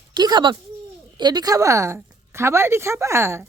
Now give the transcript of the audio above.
কি খাবা? এটি খাবা? খাবা, এটি খাবা?